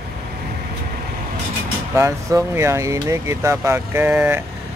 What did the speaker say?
Langsung yang ini kita pakai.